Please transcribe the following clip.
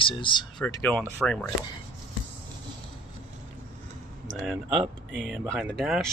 For it to go on the frame rail. And then up and behind the dash.